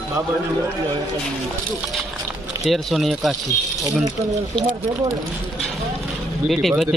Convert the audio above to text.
1381. BT.